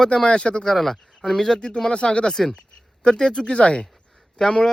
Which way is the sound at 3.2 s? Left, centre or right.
Left.